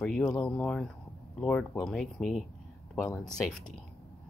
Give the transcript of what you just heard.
For you alone, Lord, will make me dwell in safety.